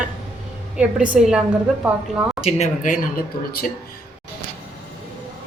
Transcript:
எப்படி செய்யலாங்கிறத பார்க்கலாம். சின்ன வெங்காயம் நல்லா தொளிச்சு.